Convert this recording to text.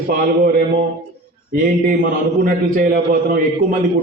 పాల్గొరేమో, ఏంటి మనం అనుకున్నట్లు చేయలేకపోతున్నాం, ఎక్కువ మంది.